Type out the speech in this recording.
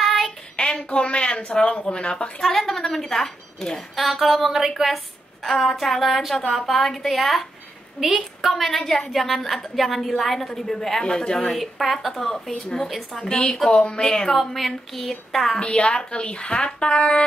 Like and comment. Serah lo mau komen apa. Kalian teman-teman kita. Iya. Kalau mau nge-request challenge atau apa gitu ya, di komen aja, jangan di Line atau di BBM atau jangan. Di Path atau Facebook, Nah, di Instagram gitu. Komen. Di komen kita. Biar kelihatan.